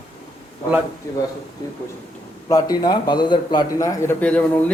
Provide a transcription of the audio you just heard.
62, 62, 65। Platina, বাজাজের Platina, এটা পেয়ে যাবেন অনলি।